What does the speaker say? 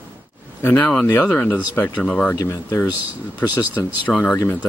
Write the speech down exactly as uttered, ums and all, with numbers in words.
And now on the other end of the spectrum of argument, there's persistent, strong argument that